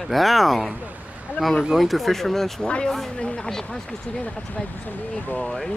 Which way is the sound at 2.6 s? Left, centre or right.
Centre.